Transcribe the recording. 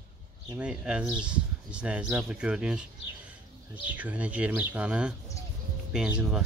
Demək, əziz izləyicilər, bu gördüyünüz köhnə germetkanı benzin.